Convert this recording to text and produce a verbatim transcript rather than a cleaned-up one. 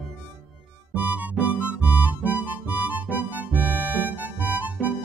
(no speech)